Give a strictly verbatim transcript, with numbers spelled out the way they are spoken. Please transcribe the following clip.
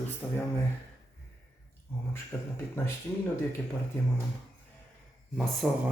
Ustawiamy o, na przykład na piętnaście minut, jakie partie ma nam masować.